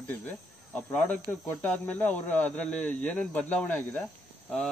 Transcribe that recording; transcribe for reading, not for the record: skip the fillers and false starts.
ಕೊಟ್ಟಿದ್ವಿ. ಆ ಪ್ರಾಡಕ್ಟ್ ಕೊಟ್ಟಾದ್ಮೇಲೆ ಅವರು ಅದರಲ್ಲಿ ಏನೇನು ಬದಲಾವಣೆ ಆಗಿದೆ.